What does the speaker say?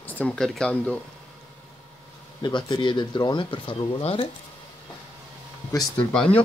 Stiamo caricando le batterie del drone per farlo volare. Questo è il bagno.